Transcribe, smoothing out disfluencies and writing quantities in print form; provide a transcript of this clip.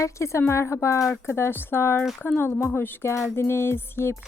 Herkese merhaba arkadaşlar. Kanalıma hoş geldiniz.